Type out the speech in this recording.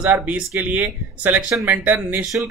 2020 के लिए selection mentor निःशुल्क।